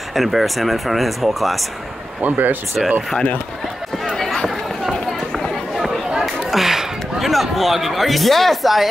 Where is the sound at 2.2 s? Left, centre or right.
Right.